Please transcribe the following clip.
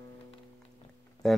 Then